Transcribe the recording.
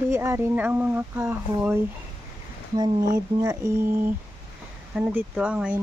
Ari na ang mga kahoy nga need nga i ano dito angay.